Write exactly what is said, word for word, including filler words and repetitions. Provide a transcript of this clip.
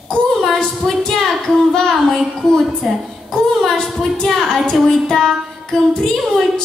Cum aș putea cândva, măicuță, cum aș putea a te uita când primul